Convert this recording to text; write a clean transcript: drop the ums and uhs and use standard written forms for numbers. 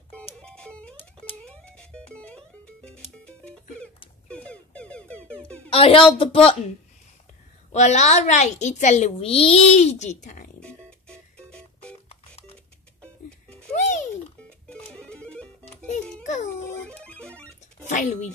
I held the button. Well, alright, it's a Luigi time. Whee! Let's go. Fine, Luigi.